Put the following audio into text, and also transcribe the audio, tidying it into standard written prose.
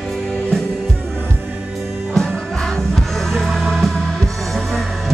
โอ้เยี่ยมมากครับเรียนแบบครับแม่